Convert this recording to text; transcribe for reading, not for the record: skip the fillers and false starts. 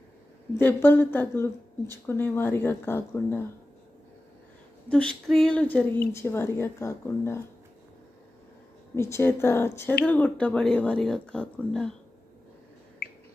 దెబ్బలు తగిలించుకునే వారిగా కాకుండా, దుష్క్రియలు జరిగించే వారిగా కాకుండా, మీ చేత చెదరగొట్టబడే వారిగా కాకుండా.